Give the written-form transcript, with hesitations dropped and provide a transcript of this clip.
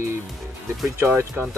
the pre-charge contact.